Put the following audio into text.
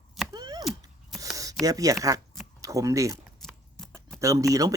เดี๋ยวเพียคัก ขมดี เติมดีลงไป